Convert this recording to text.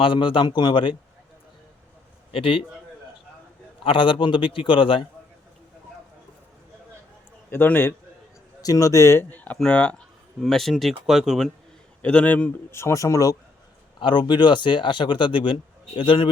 মাঝে মাঝে দাম কমে পারে। এটি ৮,০০০ পর্যন্ত বিক্রি করা যায়। এ ধরনের চিহ্ন দিয়ে আপনারা মেশিনটি ক্রয় করবেন। এ ধরনের সমস্যামূলক আরও ভিডিও আছে, আশা করি তা দেখবেন। এ ধরনের।